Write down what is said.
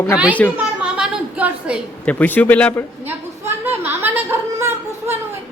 કોકને પૂછ્યું? મારા મામાનું જ ઘર છે. તે પૂછ્યું પેલા આપણે? ત્યાં પૂછવાનું હોય, મામાના ઘરમાં પૂછવાનું હોય.